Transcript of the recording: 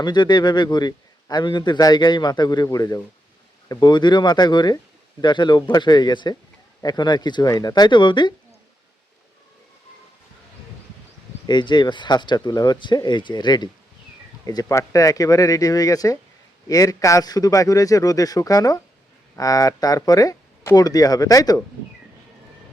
আমি যদি এভাবে ঘুরি, আমি কিন্তু জায়গায় মাথা ঘুরে পড়ে যাব। বৌদিরও মাথা ঘুরে, কিন্তু আসলে অভ্যাস হয়ে গেছে, এখন আর কিছু হয় না, তাই তো বৌদি? এই যে এবার ছাঁচটা তোলা হচ্ছে, এই যে রেডি, এই যে পাটটা একেবারে রেডি হয়ে গেছে। এর কাজ শুধু বাকি রয়েছে রোদে শুকানো, আর তারপরে কোট দেওয়া হবে, তাই তো?